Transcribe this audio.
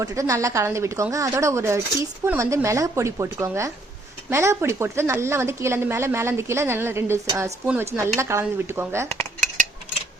போட்டுட்டு நல்லா கலந்து விட்டுக்கோங்க. அதோட ஒரு டீஸ்பூன் வந்து மிளகு பொடி போட்டுக்கோங்க. மிளகு பொடி போட்டுட்டு நல்லா வந்து கீழேருந்து மேலே, மேலேருந்து கீழே நல்லா 2 ஸ்பூன் வச்சு நல்லா கலந்து விட்டுக்கோங்க.